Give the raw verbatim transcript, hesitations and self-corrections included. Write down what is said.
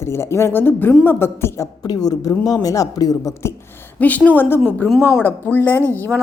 தெரியல. இவனுக்கு வந்து பிரம்ம பக்தி, அப்படி ஒரு பிரம்மா மேலே அப்படி ஒரு பக்தி. விஷ்ணு வந்து பிரம்மாவோட புள்ளன்னு இவன்.